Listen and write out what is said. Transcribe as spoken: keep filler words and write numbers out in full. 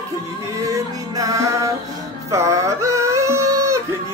Can you hear me now? Father, can you